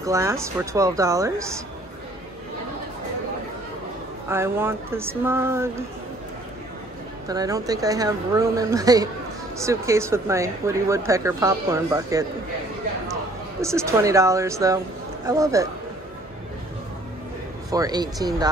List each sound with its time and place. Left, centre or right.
0.0 s speech: centre
4.3 s speech: centre
7.2 s speech: centre
13.6 s speech: centre
17.6 s speech: centre